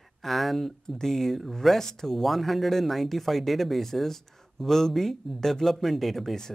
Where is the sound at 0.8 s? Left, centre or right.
Centre.